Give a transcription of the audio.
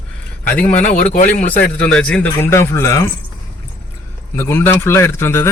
அதிகமான ஒரு கோழி முழுசாக எடுத்துகிட்டு வந்தாச்சு. இந்த குண்டான் ஃபுல்லாக எடுத்துகிட்டு வந்ததை.